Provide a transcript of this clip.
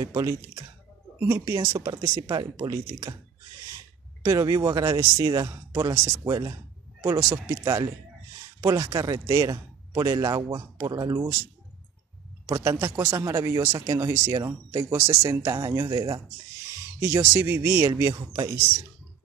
Política, ni pienso participar en política, pero vivo agradecida por las escuelas, por los hospitales, por las carreteras, por el agua, por la luz, por tantas cosas maravillosas que nos hicieron. Tengo 60 años de edad y yo sí viví el viejo país.